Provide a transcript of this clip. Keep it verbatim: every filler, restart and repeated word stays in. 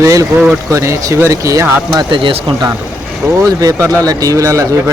వేలు పోగొట్టుకొని చివరికి ఆత్మహత్య చేసుకుంటారు. రోజు పేపర్లలో, టీవీలలో చూపె.